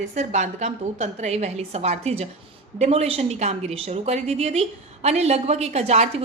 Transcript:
ગેરકાયદેસર બાંધકામ તો તંત્રએ વહેલી સવારથી જ ડેમોલેશનની કામગીરી શરૂ કરી દીધી હતી અને લગભગ 1000થી.